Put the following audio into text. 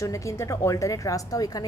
জন্য কিন্তু একটা অল্টারনেট রাস্তাও এখানে।